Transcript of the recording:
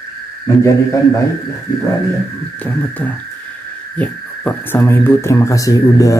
Menjadikan baik lah, gitu aja. Betul, betul. Ya, Pak sama Ibu, terima kasih udah.